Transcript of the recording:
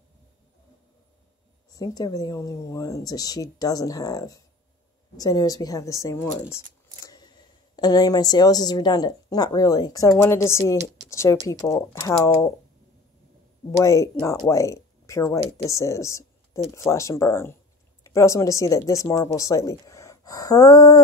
I think they were the only ones that she doesn't have. So I notice we have the same ones. And then you might say, oh, this is redundant. Not really, because I wanted to show people how white, not white, pure white this is, the flash and burn. But I also wanted to see that this marble is slightly her.